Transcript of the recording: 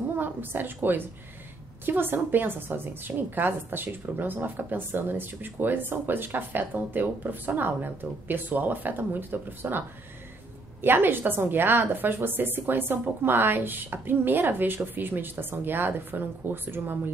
Uma série de coisas que você não pensa sozinho. Você chega em casa, você tá cheio de problemas, você não vai ficar pensando nesse tipo de coisa. São coisas que afetam o teu profissional, né? O teu pessoal afeta muito o teu profissional. E a meditação guiada faz você se conhecer um pouco mais. A primeira vez que eu fiz meditação guiada foi num curso de uma mulher.